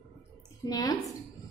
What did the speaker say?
Next.